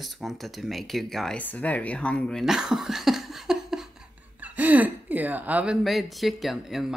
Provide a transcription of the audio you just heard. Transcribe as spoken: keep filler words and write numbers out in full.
Just wanted to make you guys very hungry now. Yeah, I haven't made chicken in my